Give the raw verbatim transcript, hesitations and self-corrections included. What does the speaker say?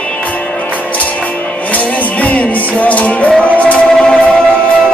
And it's been so long.